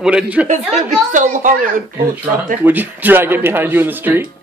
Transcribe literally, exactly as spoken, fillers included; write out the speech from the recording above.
Would it drag? It would be so long it would pull itself down. Would you drag it behind you in the street?